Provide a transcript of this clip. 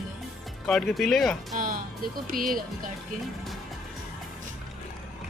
काट के पी लेगा? हाँ देखो पिएगा भी काट के।